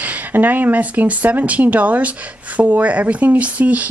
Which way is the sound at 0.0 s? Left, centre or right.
Right.